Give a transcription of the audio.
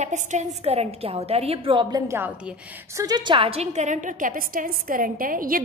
Capacitance current क्या होता है और ये प्रॉब्लम क्या होती है। सो जो चार्जिंग करंट और कैपेसिटेंस करंट है ये